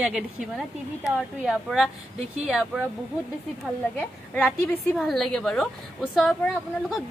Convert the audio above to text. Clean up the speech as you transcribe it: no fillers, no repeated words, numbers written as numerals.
দেখি, মানে টিভি টাৱাৰটো ইয়াৰ পৰা দেখি ইয়াৰ পৰা বহুত বেছি ভাল লাগে, ৰাতি বেছি ভাল লাগে বাৰু। ওচৰৰ পৰা আপোনালোকক।